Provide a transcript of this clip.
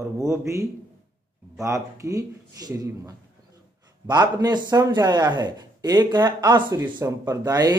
और वो भी बाप की श्रीमत पर। बाप ने समझाया है, एक है आसुरी संप्रदाय।